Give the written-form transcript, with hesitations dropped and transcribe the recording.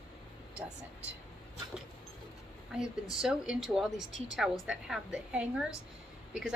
Doesn't. I have been so into all these tea towels that have the hangers because